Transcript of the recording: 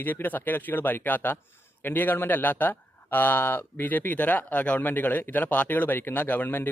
BJPയുടെ സഖ്യകക്ഷികൾ ഭരിക്കാത്ത, NDA government അല്ലാത്ത BJP ഇതര ഗവൺമെന്റുകൾ, ഇതര പാർട്ടികൾ ഭരിക്കുന്ന ഗവൺമെന്റ്.